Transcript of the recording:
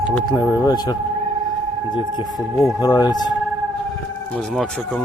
Липневий вечір. Дітки в футбол грають. Ми з Максиком.